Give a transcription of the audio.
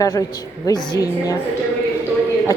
Кажуть, везіння. А